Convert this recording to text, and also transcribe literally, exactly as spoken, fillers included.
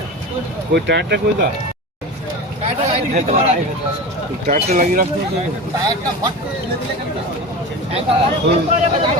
ওই টায়ারটা কই দা? টায়ারটা লাগিয়ে রাখতে।